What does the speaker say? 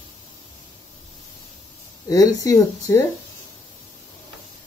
LC হচ্ছে।